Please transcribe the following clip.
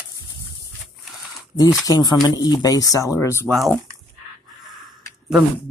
These came from an eBay seller as well. The